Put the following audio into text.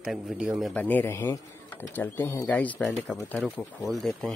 तक वीडियो में बने रहें। तो चलते हैं गाइस, पहले कबूतरों को खोल देते हैं।